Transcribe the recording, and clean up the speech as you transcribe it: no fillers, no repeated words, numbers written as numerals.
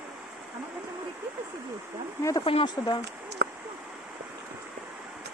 А мы хотим у реки посидеть, да? Ну, я так поняла, что да.